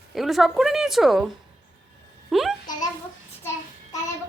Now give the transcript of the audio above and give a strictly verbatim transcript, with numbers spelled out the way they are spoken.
এগুলো সব করে নিয়েছো? হুম।